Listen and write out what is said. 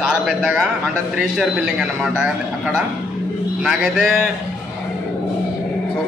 చాలా పెద్దగా, అంటే 3 స్టార్ బిల్డింగ్ అన్నమాట అక్కడ. నాకైతే. సో.